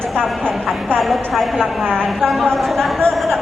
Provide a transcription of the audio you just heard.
กรรมแข่งขันการลดใช้พลังงาน รางวัลชนะเลิศระดับ